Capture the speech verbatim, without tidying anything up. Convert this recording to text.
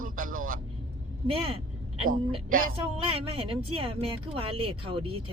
ตลอด แม่อันแม่ส่งไลน์มาให้น้ำเชี่ยแม่คือว่าเลขเขาดีแท้